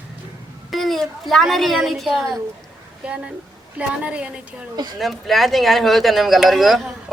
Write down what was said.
Planner ಏನೈತಿ ಹೇಳು. Planner ಏನೈತಿ ಹೇಳು. ನಮ್ಮ ಪ್ಲಾನಿಂಗ್ ಏನು ಹೇಳ್ತೇನೆ ನಿಮ್ಗೆಲ್ಲರಿಗೂ.